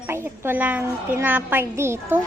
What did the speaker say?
At walang tinapay dito.